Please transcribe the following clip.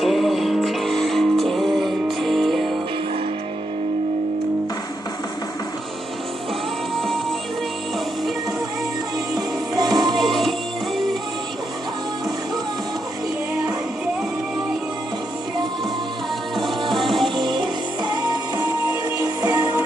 Addicted to you. Save me if you're willing to die in the name of love. Yeah, I dare you to try. Save me.